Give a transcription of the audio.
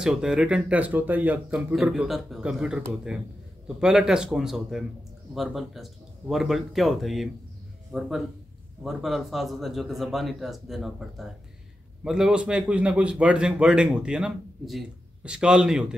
से होता है? रिटन टेस्ट होता है या कंप्यूटर पे? कंप्यूटर पे होता है। तो पहला टेस्ट कौन सा होता है? Verbal test. Verbal क्या होता है ये? वर्बल अल्फाज होता है जो कि ज़बानी टेस्ट देना पड़ता है। मतलब उसमें कुछ ना कुछ वर्डिंग होती है ना? जी। इश्काल नहीं होते।